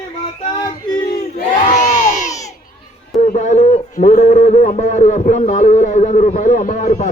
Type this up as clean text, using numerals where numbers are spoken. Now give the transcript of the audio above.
రూపాయలు. మూడవ రోజు అమ్మవారి వస్త్రం 4500 రూపాయలు అమ్మవారి.